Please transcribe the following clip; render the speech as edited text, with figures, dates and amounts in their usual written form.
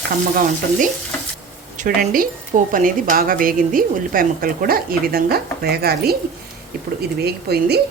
కమ్మగా ఉంటుంది. చూడండి, పోపు అనేది బాగా వేగింది. ఉల్లిపాయ ముక్కలు కూడా ఈ విధంగా వేగాలి. ఇప్పుడు ఇది వేగిపోయింది.